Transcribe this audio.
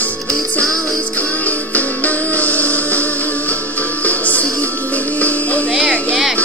It's always quiet the Oh, there, yeah.